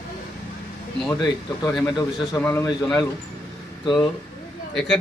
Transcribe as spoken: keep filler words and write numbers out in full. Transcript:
মহোদয় ডক্টৰ হিমন্ত বিশ্ব শৰ্মালৈ মই জনালোঁ। তো একে।